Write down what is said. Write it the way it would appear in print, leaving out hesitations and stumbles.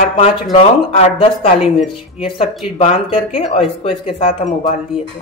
4-5 लौंग, 8-10 काली मिर्च, ये सब चीज़ बांध करके और इसको इसके साथ हम उबाल लिए थे।